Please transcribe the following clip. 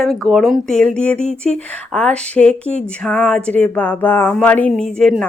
আমি গরম তেল দিয়ে দিয়েছি, আর সে কি ঝাঁঝ রে বাবা, আমারই নিজের।